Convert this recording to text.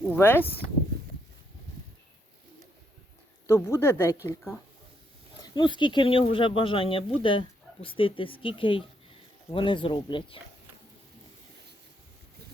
Увесь, то буде декілька. Ну, скільки в нього вже бажання буде пустити, скільки й вони зроблять.